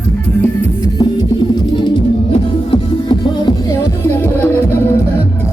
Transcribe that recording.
มาเดี๋ยวต้องกันแล้วกันครับผมนะ